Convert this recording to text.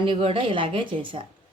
అన్నీ కూడా ఇలాగే చేశా.